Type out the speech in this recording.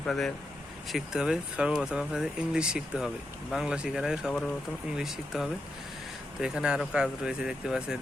আপনাদের শিখতে হবে। সর্বপ্রথম আপনাদের ইংলিশ শিখতে হবে, বাংলা শেখার আগে সর্বপ্রথম ইংলিশ শিখতে হবে। তো এখানে আরও কাজ রয়েছে, দেখতে পাচ্ছেন।